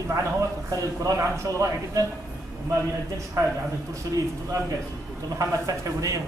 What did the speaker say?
معانا اهوت، خالد القرآن عنده شغل رائع جدا وما بيقدمش حاجة. عند الدكتور شريف، الدكتور امجد، الدكتور محمد فتحي غنيم.